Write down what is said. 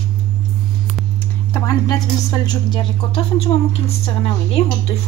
طبعا البنات بالنسبة للجبن ديال الريكوتا فأنتم ممكن تستغناو عليه وتضيفوا.